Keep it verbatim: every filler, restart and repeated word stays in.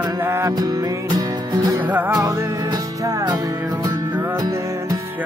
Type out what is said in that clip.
Life to meaning. I got all this time here with nothing to show.